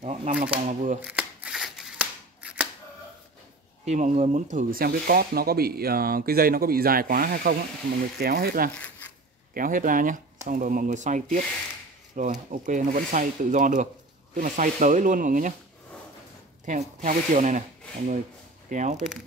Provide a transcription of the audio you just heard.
Đó, 5 vòng là vừa. Khi mọi người muốn thử xem cái cót nó có bị cái dây nó có bị dài quá hay không á, thì mọi người kéo hết ra, kéo hết ra nhé. Xong rồi mọi người xoay tiếp. Rồi ok, nó vẫn xoay tự do được, tức là xoay tới luôn mọi người nhé. Theo cái chiều này này, mọi người kéo cái.